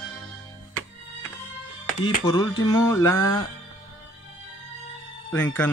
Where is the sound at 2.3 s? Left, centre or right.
Centre.